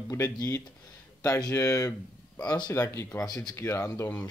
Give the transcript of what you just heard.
Bude dít, takže asi taky klasický random.